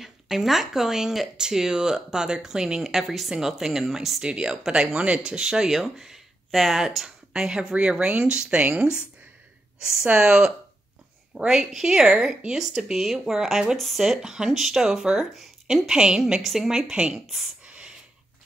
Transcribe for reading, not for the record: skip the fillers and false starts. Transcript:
I'm not going to bother cleaning every single thing in my studio, but I wanted to show you that I have rearranged things. So right here used to be where I would sit hunched over in pain, mixing my paints.